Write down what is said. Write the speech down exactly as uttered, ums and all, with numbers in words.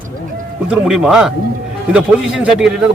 கொடுத்துட முடியுமா? இந்த பொசிஷன் சர்டிஃபிகேட்.